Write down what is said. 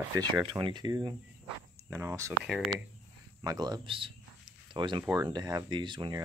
Fisher F22. Then I also carry my gloves. It's always important to have these when you're